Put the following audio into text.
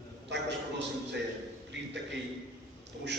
Також приносимо цей плід такий, тому що.